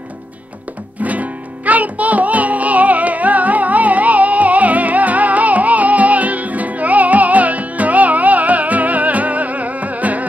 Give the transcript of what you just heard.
Calvo.